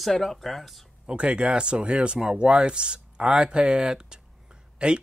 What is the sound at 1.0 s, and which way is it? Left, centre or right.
Speech, right.